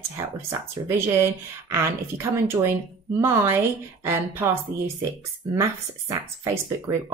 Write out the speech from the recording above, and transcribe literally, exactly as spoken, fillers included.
to help with SATs revision. And if you come and join my um, Pass the Year six Maths SATs Facebook group,